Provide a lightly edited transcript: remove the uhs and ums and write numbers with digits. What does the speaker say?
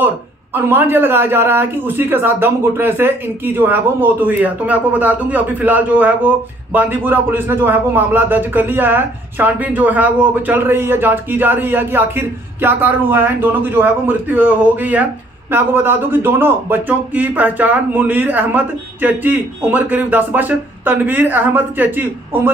और अनुमान ये लगाया जा रहा है कि उसी के साथ दम घुटने से इनकी जो है वो मौत हुई है। तो मैं आपको बता दूं कि अभी फिलहाल जो है वो बांदीपुरा पुलिस ने जो है वो मामला दर्ज कर लिया है। छानबीन जो है वो अब चल रही है, जांच की जा रही है कि आखिर क्या कारण हुआ है इन दोनों की जो है वो मृत्यु हो गई है। मैं आपको बता दूं कि दोनों बच्चों की पहचान मुनीर अहमद चेची उम्र करीब 10 वर्ष, तनवीर अहमद चेची उम्र